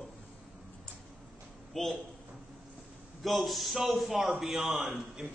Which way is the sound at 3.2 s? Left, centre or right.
Centre.